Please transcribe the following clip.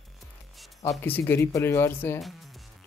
आप किसी गरीब परिवार से हैं।